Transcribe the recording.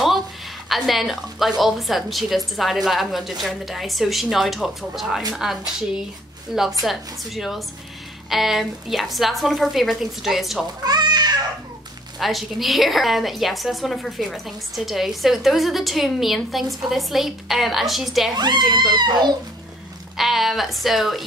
all. And then like all of a sudden she just decided like, I'm going to do it during the day. So she now talks all the time and she loves it, so she does. Yeah, so that's one of her favourite things to do is talk, as you can hear. Yeah, so that's one of her favourite things to do. So those are the two main things for this sleep, and she's definitely doing both of them. So